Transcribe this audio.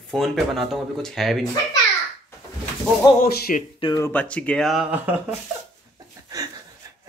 Phone पे बनाता हूँ, अभी कुछ है भी नहीं। ओ शिट, बच गया।